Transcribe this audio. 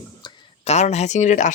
কারণ hatching rate.